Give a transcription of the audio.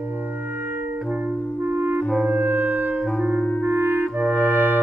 (no speech)